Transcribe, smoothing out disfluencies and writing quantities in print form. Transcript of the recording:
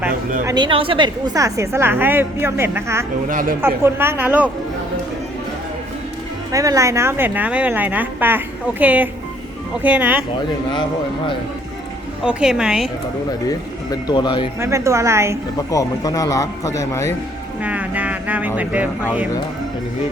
ไป เริ่ม อันนี้น้องเชเบตอุตส่าห์เสียสละให้พี่ออมเล็ตนะคะ เออหน้าเริ่ม ขอบคุณมากนะลูก ไม่เป็นไรนะออมเล็ตนะ ไม่เป็นไรนะ ไป โอเค โอเคนะ 101นะพ่อเอ็มให้ โอเคไหม เดี๋ยวขอดูหน่อยดิ มันเป็นตัวอะไร มันเป็นตัวอะไร แต่ประกอบมันก็น่ารัก เข้าใจไหม หน้าไม่เหมือนเดิมพ่อเอ็ม เอาอีกแล้วเป็นอย่างนี้